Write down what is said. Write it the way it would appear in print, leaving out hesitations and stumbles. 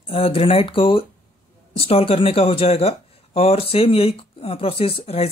Granite को install करने का हो जाएगा। और सेम यही प्रोसेस।